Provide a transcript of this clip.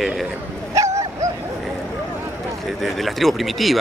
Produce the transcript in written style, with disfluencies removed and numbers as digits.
De las tribus primitivas.